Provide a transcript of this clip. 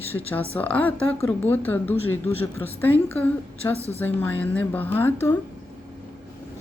Часу. А так робота дуже і дуже простенька, часу займає небагато.